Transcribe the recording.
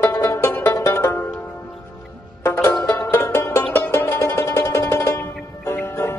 (no speech)